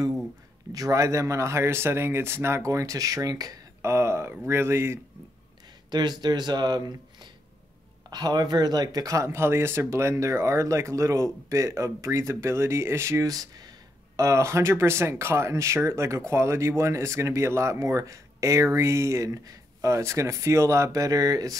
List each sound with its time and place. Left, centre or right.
0.7 s speech: right
3.8 s speech: right
5.9 s speech: right
8.1 s speech: right
13.2 s speech: right